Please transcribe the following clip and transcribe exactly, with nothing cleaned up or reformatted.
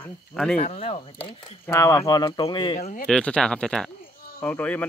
อันนี้ ถ้าว่าพอน้องตรงนี่ เดี๋ยวจ้าๆครับจ้า ของตัวนี้มัน